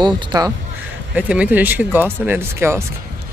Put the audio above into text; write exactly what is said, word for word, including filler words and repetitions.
E tal. Vai ter muita gente que gosta, né, dos quiosques.